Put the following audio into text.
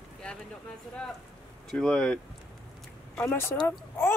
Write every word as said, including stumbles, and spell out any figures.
Gavin, don't mess it up. Too late. I messed it up? Oh!